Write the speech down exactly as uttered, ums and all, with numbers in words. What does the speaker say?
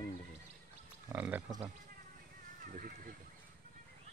ହଁ, ଦେଖ ତ।